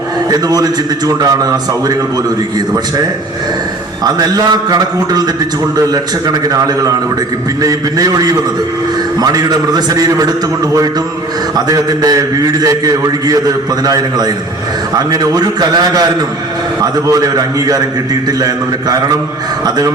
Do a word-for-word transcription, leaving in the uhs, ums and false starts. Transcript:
എന്ന് പോലും ചിന്തിച്ചുകൊണ്ടാണ് ആ സൗകര്യങ്ങൾ പോലും ഒരുക്കിയത്. പക്ഷേ അന്ന് എല്ലാ കണക്കുകൂട്ടലും തെറ്റിച്ചുകൊണ്ട് ലക്ഷക്കണക്കിന് ആളുകളാണ് ഇവിടേക്ക് പിന്നെയും പിന്നെയും ഒഴുകി വന്നത്. മണിയുടെ മൃതശരീരം എടുത്തുകൊണ്ടുപോയിട്ടും അദ്ദേഹത്തിന്റെ വീടിലേക്ക് ഒഴുകിയത് പതിനായിരങ്ങളായിരുന്നു. അങ്ങനെ ഒരു കലാകാരനും അതുപോലെ ഒരു അംഗീകാരം കിട്ടിയിട്ടില്ല എന്നതിന് കാരണം അദ്ദേഹം.